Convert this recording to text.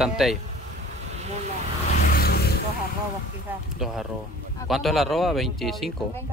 Tantello. Dos arrobas quizás. Dos arrobas. ¿Cuánto es la arroba? 25.